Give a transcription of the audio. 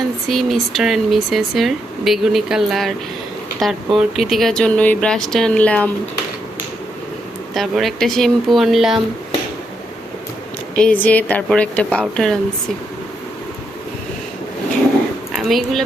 আনছি mister and মিসেসের বেগুনি colour. তারপর কৃতিকার জন্য এই ব্রাশটা আনলাম, তারপর একটা শ্যাম্পু আনলাম এই যে, তারপর একটা পাউডার আনছি। আমি এগুলো।